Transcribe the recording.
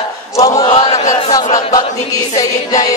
ومباركة ثمرة بطنك سيدنا.